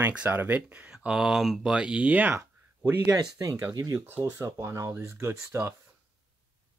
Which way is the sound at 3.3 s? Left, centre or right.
Right.